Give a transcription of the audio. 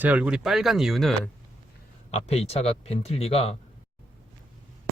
제 얼굴이 빨간 이유는 앞에 이 차가 벤틀리가.